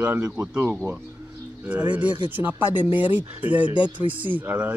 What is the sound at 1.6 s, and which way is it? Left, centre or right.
Speech, right.